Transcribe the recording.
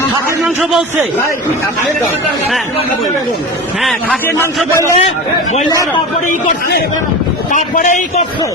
খাসির মাংস বলছে। হ্যাঁ হ্যাঁ, খাসির মাংস বললে তারপরে ই করছে, তারপরে ই করছে।